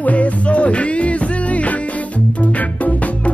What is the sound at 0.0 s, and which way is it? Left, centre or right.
Music, left.